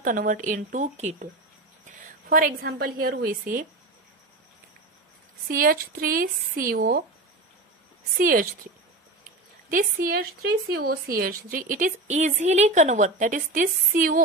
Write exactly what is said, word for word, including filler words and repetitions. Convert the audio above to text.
Convert into ketone. For example, here we see C H three C O C H three. This C H three C O C H three, it is easily convert, that is this C O.